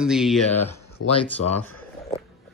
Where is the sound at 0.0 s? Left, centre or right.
Centre.